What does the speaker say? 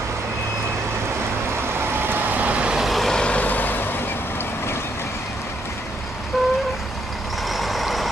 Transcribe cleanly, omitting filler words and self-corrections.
(no speech)